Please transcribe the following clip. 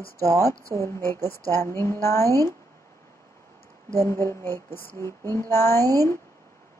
Dot. So we'll make a standing line, then we'll make a sleeping line.